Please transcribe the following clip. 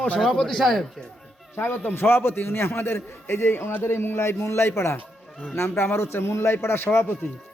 সভাপতি সাহেব স্বাগতম। সভাপতি উনি আমাদের এই যে ওনাদের এই মুনলাইপাড়া নামটা আমার হচ্ছে মুনলাইপাড়া সভাপতি।